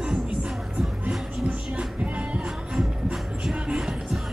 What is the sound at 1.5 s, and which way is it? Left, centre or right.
Music, centre.